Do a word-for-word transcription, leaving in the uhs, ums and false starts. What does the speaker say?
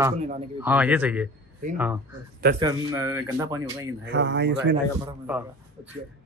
हाँ हाँ ये सही है। हाँ दस का गंदा पानी होगा ये। हाँ हाँ इसमें नहाएगा बड़ा मजा आएगा।